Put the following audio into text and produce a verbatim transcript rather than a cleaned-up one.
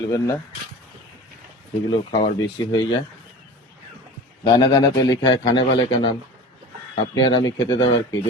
ফেলবেন না, সেগুলো খাবার বেশি হয়ে যায়। দানা দানা পে লেখা है খানে वाले का নাম। আপনি আর আমি খেতে দেওয়ার কি?